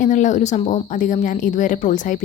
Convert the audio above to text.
എന്നുള്ള ഒരു സംഭവം അധികം ഞാൻ ഇതുവരെ പ്രോത്സാഹിപ്പിച്ചിട്ടില്ല.